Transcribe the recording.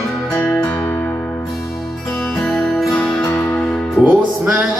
Postman.